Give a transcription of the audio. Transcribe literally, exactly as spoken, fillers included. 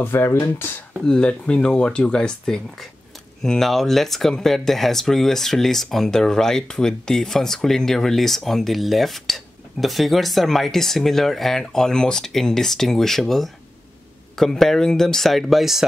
Variant? Let me know what you guys think. Now let's compare the Hasbro U S release on the right with the Funskool India release on the left. The figures are mighty similar and almost indistinguishable. Comparing them side by side,